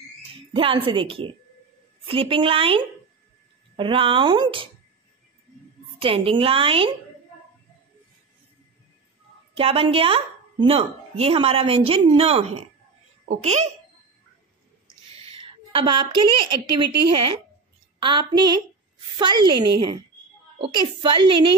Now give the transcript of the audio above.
ध्यान से देखिए, sleeping line, round, standing line, क्या बन गया? न। ये हमारा व्यंजन न है। ओके, अब आपके लिए एक्टिविटी है, आपने फल लेने हैं। ओके, फल लेने।